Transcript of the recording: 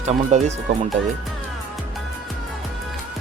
కష్టం ఉంటుంది, సుఖం ఉంటుంది.